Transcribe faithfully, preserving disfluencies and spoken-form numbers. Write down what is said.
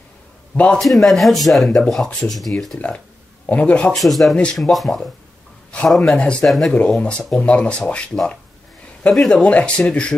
Batil mənhəc üzərində bu haqq sözü deyirdilər. Ona görə haqq sözlərinə heç kim baxmadı. Xarab mənhəclərinə görə ona, onlarla savaşdılar. Və bir də bunun əksini düşün.